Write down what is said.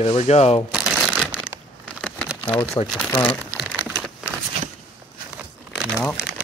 There we go. That looks like the front. Yeah.